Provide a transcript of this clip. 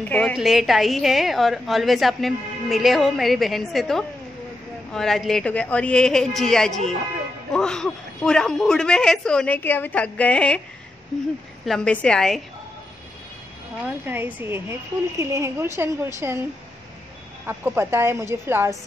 बहुत लेट आई है और ऑलवेज आपने मिले हो मेरी बहन से तो, और आज लेट हो गया। और ये है जीजा जी, वो पूरा मूड में है सोने के, अभी थक गए हैं, लंबे से आए। और गाइस ये है फूल खिले हैं गुलशन गुलशन। आपको पता है मुझे फ्लावर्स।